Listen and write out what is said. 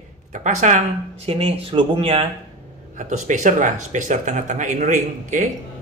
Kita pasang sini selubungnya atau spacer lah, spacer tengah-tengah inner ring, oke.